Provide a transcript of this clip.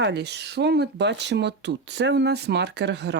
Далі, що ми бачимо тут? Це у нас маркер гра.